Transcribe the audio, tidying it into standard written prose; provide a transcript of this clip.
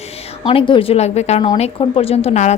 অনেক ধৈর্য লাগবে, কারণ অনেকক্ষণ পর্যন্ত নাড়া।